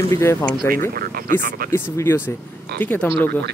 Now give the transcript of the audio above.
भी जो है फाउंड करेंगे इस वीडियो से, ठीक है। तो हम लोग।